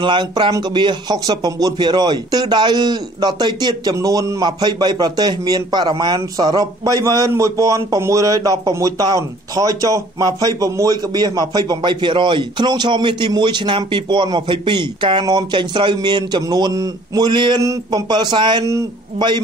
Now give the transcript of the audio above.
ឡើង 5.69%។ ទិសដៅដទៃទៀតចំនួន23ប្រទេសមានបរិមាណសរុប 31,616 តោន ថយចុះ 26.28%។ ក្នុងឆមាសទី1ឆ្នាំ2022 ការនាំចេញស្រូវមានចំនួន1លាន7សែន